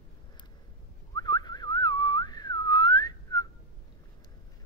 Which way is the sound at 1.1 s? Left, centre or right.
Centre.